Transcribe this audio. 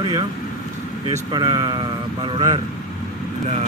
Es para valorar la